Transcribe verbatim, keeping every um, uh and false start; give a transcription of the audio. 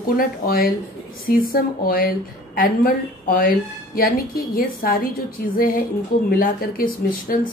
Coconut oil, sesame oil, almond oil, यानी कि ये सारी जो चीज़ें हैं इनको मिला करके इस मिश्रण।